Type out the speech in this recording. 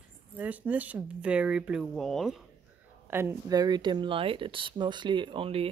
There's this very blue wall and very dim light. It's mostly only